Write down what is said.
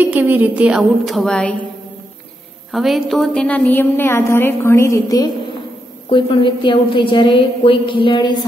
કેવી રીતે આઉટ થવાય? હવે તો તેના નિયમને આધારે ઘણી રીતે કોઈ પણ વ્યક્તિ આઉટ થઈ. જ્યારે કોઈ ખેલાડી